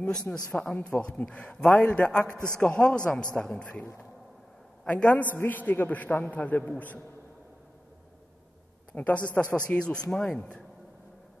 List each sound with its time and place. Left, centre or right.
0.1 s a man's voice: centre
2.2 s a man's voice: right
2.5 s speech: centre
4.8 s a man's voice: left
8.9 s a man's voice: left